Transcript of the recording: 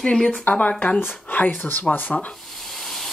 Ich nehme jetzt aber ganz heißes Wasser.